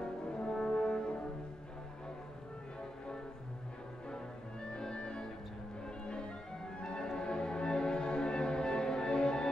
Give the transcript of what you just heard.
(no speech)